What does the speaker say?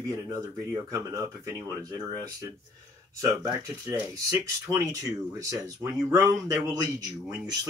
Be in another video coming up if anyone is interested. So back to today, 6:22. It says, when you roam, they will lead you. When you sleep,